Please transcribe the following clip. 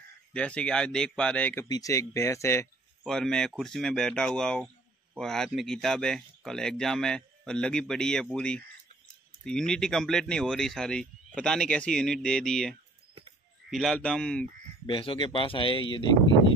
जैसे कि आप देख पा रहे हैं कि पीछे एक भैंस है और मैं कुर्सी में बैठा हुआ हूँ और हाथ में किताब है, कल एग्जाम है और लगी पड़ी है पूरी। तो यूनिट ही कंप्लीट नहीं हो रही सारी, पता नहीं कैसी यूनिट दे दी है। फिलहाल तो हम भैंसों के पास आए, ये देख लीजिए।